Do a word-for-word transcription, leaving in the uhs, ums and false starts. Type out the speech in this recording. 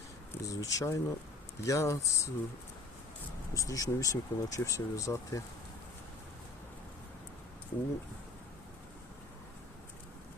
І, звичайно, я з устрічну вісімку навчився в'язати у.